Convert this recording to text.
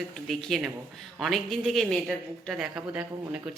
একটু দেখিয়ে নেব। অনেক দিন থেকে মেয়েটার বুকটা দেখাবো দেখাবো মনে করছি।